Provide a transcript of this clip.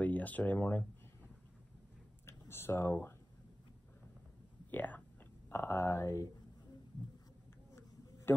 Yesterday morning. So, yeah, I don't.